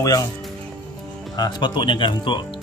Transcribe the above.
Yang sepatutnya guys untuk.